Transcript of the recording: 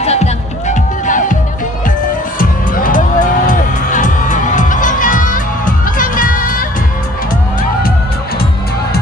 감사합니다. 감사합니다. 감사합니다.